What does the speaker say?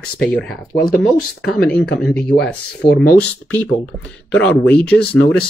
Taxpayer have? Well, the most common income in the US for most people, there are wages. Notice.